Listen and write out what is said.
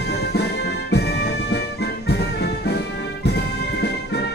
(no speech)